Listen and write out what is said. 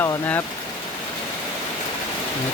วนะครับ